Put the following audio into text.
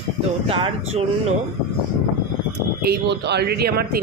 তো তার জন্য এই অলরেডি আমার।